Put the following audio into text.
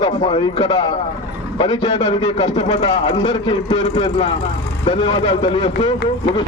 ఇక్కడ పని చేయడానికి కష్టపడ్డ అందరికీ పేరు పేరున ధన్యవాదాలు తెలియజేస్తూ ముగిస్తున్నాను.